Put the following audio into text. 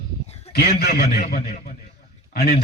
केंद्र बने आणि.